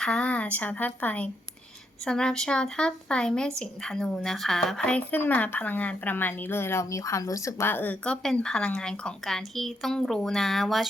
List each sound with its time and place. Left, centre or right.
0.0 s a woman's voice: centre
2.0 s a woman's voice: centre
4.8 s a woman's voice: centre; by 7.7 s left
7.7 s a woman's voice: left
8.0 s a woman's voice: centre